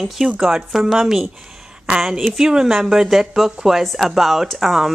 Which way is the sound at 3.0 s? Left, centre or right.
Centre.